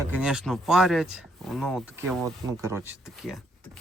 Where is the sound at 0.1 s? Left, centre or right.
Centre.